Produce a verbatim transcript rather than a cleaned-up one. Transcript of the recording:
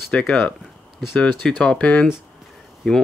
Stick up. Just those two tall pins. You won't